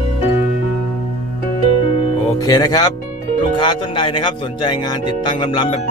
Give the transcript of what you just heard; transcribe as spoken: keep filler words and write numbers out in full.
โอเคนะครับลูกค้าท่านใดนะครับสนใจงานติดตั้งล้ำๆแบบ